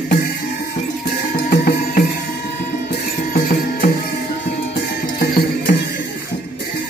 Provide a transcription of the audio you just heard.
(no speech)